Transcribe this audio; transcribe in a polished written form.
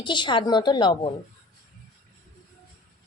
দিচ্ছি স্বাদ মতো লবণ।